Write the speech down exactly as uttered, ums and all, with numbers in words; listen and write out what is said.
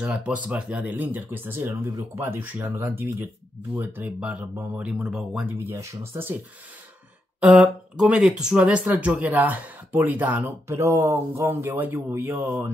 Sarà il post partita dell'Inter questa sera, non vi preoccupate, usciranno tanti video, due, tre barra, boh, vedremo un po' quanti video escono stasera. Uh, come detto, sulla destra giocherà Politano, però Ngonge, io.